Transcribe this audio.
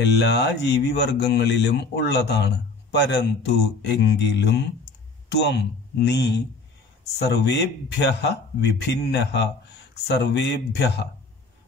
എല്ലാ ജീവിവർഗങ്ങളിലും ഉള്ളതാണ്. പരന്തു എങ്കിലും, ത്വം നീ, സർവേഭ്യഃ വിഭിന്നഃ, സർവേഭ്യഃ.